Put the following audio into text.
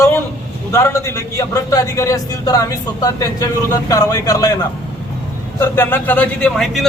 उदाहरण दिलं की या भ्रष्ट अधिकारी असतील तर आम्ही स्वतः त्यांच्या विरोधात कारवाई करायला येणार. तर त्यांना कदाचित हे माहिती.